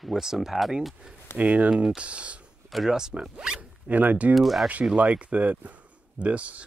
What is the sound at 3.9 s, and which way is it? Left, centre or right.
Speech, right.